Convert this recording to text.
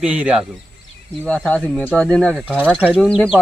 બેહી રહ્યા છો. એ વાત સાચી. મેં તો આજે ના ઘરે ખર્યું નથી.